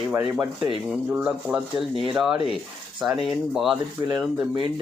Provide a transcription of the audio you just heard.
வழிபட்டு இங்குள்ள குளத்தில் நீராடி சனியின் பாதிப்பிலிருந்து மீண்டு.